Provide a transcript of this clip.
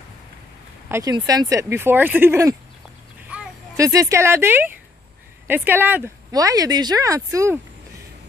I can sense it before it's even. Tu veux escalader? Escalade. Ouais, il y a des jeux en dessous.